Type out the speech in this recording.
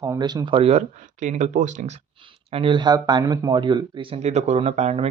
Foundation for your clinical postings. And you'll have pandemic module. Recently the corona pandemic.